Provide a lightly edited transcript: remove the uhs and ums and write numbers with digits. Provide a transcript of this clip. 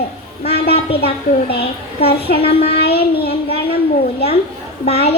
മാതാപിതാക്കളുടെ കർശനമായ നിയന്ത്രണം മൂലം.